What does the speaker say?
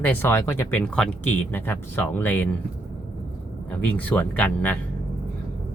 ในซอยก็จะเป็นคอนกรีตนะครับ2เลน วิ่งสวนกันนะ